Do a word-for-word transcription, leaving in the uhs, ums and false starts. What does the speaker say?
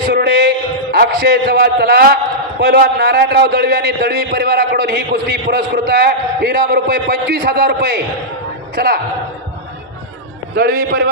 सुरडे, अक्षय चव्हाण. चला, पैलवान नारायणराव दळवी आणि दळवी परिवाराकडून ही कुस्ती पुरस्कृत आहे. इनाम रुपये पंचवीस हजार रुपये. चला, दळवी परिवार.